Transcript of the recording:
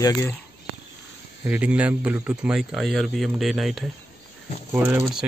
दिया गया है। Reading lamp, Bluetooth mic, IRVM day night है।